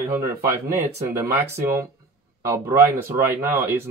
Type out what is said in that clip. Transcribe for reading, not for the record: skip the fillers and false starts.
805 nits, and the maximum brightness right now is